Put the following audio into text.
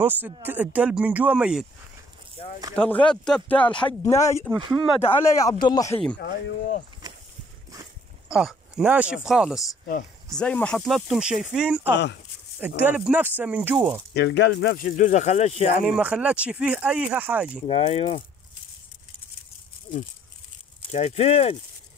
بص الدلب من جوا ميت. ده الغيط ده بتاع الحاج محمد علي عبد الرحيم. أيوه. ناشف خالص. زي ما حضرتكم شايفين. الدلب نفسه من جوا. القلب نفس الدوزه خلتش يعني ما خلتش فيه اي حاجة. أيوه شايفين.